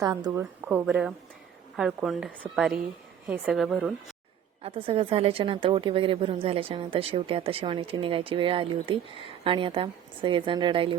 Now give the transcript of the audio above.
तांदूळ, खोबरं, हळकुंड, सुपारी हे सगळं भरून. आता सगळं झाल्याच्या नंतर, ओटी वगैरे भरून झाल्याच्या नंतर शेवटी आता शिवानीची निघायची वेळ आली होती आणि आता सगळेजण रडायले.